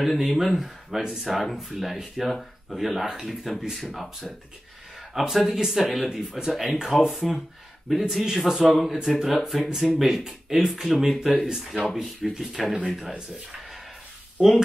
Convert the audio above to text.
Nehmen, weil Sie sagen vielleicht ja, Maria Laach liegt ein bisschen abseitig. Abseitig ist ja relativ, also Einkaufen, medizinische Versorgung etc. finden Sie in Melk. 11 Kilometer ist, glaube ich, wirklich keine Weltreise.